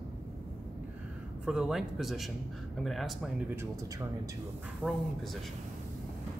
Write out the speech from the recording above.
For the length position, I'm going to ask my individual to turn into a prone position.